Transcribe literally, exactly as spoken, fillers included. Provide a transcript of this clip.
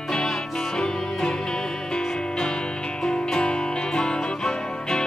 At six o'clock.